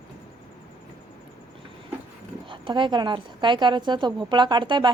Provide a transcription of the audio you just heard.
आता काय करणार, काय करायचं? तो भोपळा काढताय बाहेर.